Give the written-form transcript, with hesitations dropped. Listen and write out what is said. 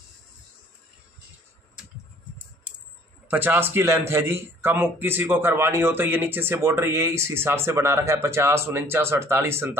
50 की लेंथ है जी। कम किसी को करवानी हो तो ये नीचे से बॉर्डर ये इस हिसाब से बना रखा है, 50, 49, 48, 47।